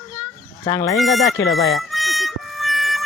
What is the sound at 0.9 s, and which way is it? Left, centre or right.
Speech, centre.